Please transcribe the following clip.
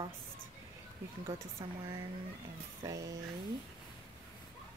You can go to someone and say,